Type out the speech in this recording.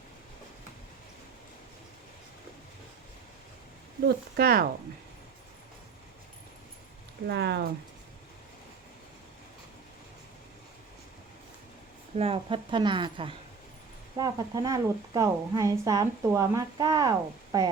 หลุด9ลาว ลาวพัฒนาค่ะ ลาวพัฒนาหลุดเก่าให้สามตัวมา9 8